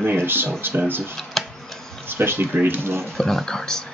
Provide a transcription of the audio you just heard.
They are so expensive. Especially graded one. Put another card.